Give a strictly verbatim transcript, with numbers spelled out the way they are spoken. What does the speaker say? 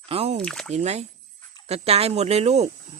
เอาเห็นไหม กระจายหมดเลยลูก